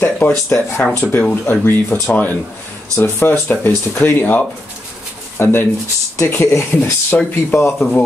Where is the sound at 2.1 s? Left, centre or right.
Left.